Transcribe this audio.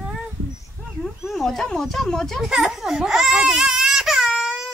ମଜା, ମଜା, ମଜା, ମଜା, ମଜା, ଖାଇଦେ।